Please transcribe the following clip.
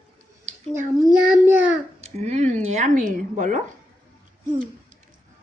Yum yum yum. Yummy বলো।